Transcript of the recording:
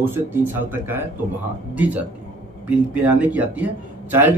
2 से 3 साल तक का है तो वहाँ दी जाती है, पिलाने की आती है। चाइल्ड।